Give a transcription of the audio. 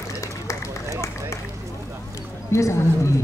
Wir sind die.